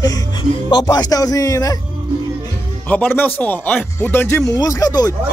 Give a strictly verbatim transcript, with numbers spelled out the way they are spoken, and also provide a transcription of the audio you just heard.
Ó o pastelzinho, né? Roubaram meu som, ó. Olha, mudando de música, doido.